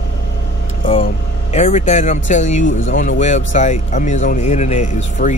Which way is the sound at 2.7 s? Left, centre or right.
Left.